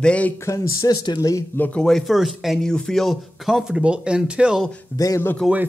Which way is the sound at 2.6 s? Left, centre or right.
Centre.